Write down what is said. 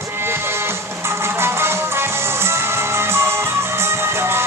Where do you get those over there? These aren't mine. They're Corey's. Get them.